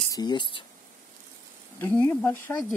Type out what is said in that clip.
Есть. Да не, большая.